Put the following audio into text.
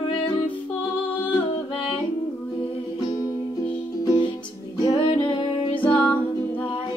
Brimful of anguish to the yearners on thy